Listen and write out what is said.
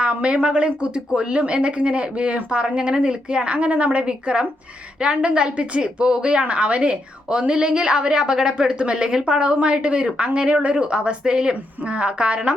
അമ്മയും മകളെയും കുത്തി കൊല്ലും എന്നൊക്കെ ഇങ്ങനെ പറഞ്ഞങ്ങനെ നിൽക്കുകയാണ്. അങ്ങനെ നമ്മുടെ വിക്രം രണ്ടും കൽപ്പിച്ച് പോവുകയാണ്. അവന് ഒന്നില്ലെങ്കിൽ അവരെ അപകടപ്പെടുത്തും, അല്ലെങ്കിൽ പണവുമായിട്ട് വരും. അങ്ങനെയുള്ളൊരു അവസ്ഥയിൽ കാരണം.